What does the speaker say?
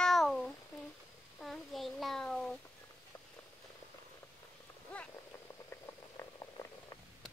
Yellow.